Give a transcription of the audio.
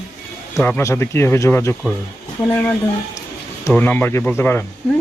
তো আপনার সাথে কীভাবে যোগাযোগ করবে? ফোনের মাধ্যমে। তো নাম্বার কি বলতে পারেন?